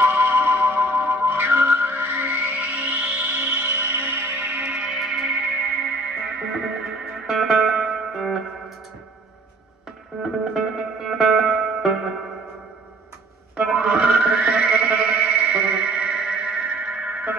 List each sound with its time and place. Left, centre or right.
0.0 s music: right
4.6 s music: centre
10.2 s music: centre
13.6 s music: centre; by 17.3 s right